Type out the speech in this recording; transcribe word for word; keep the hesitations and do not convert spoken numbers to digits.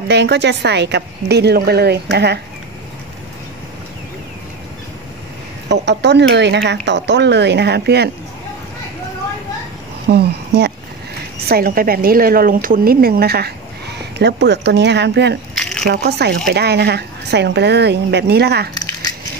แดงก็จะใส่กับดินลงไปเลยนะคะ เอาเอาต้นเลยนะคะต่อต้นเลยนะคะเพื่อน อืมเนี่ย ใส่ลงไปแบบนี้เลยเราลงทุนนิดนึงนะคะ แล้วเปลือกตัวนี้นะคะเพื่อนเราก็ใส่ลงไปได้นะคะใส่ลงไปเลยแบบนี้แหละค่ะ